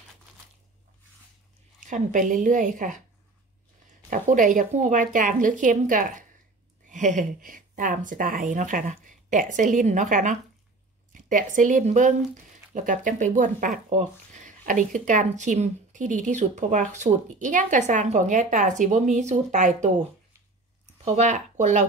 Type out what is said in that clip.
คั้นไปเรื่อยๆ ค่ะ ถ้าผู้ใดอยากฮู้ว่าจางหรือเค็มก็ตามสไตล์เนาะค่ะเนาะ แตะใส่ลิ้นเนาะค่ะเนาะ แตะใส่ลิ้นเบิ่ง แล้วก็จั่งไปบ้วนปากออก อันนี้คือการชิมที่ดีที่สุด เพราะว่าสูตรอิหยังกะซ่างของยายตาสิบ่มีสูตรตายตัว เพราะว่าคนเรา